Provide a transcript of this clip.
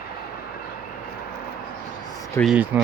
Стоїть на.